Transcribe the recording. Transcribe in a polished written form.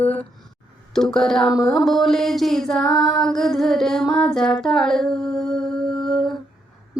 तुकाराम बोले जिजाग धर माझा टाळ.